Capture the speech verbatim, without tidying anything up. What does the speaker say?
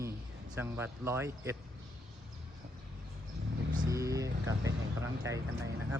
จังหวัดร้อยเอ็ด FC กลับไปให้กำลังใจกันในนะครับ